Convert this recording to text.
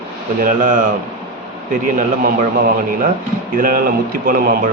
கொஞ்சம் நல்லா பெரிய நல்ல மாம்பழமாக வாங்கினீங்கன்னா இதெல்லாம் நல்லா முத்தி போன மாம்பழம்.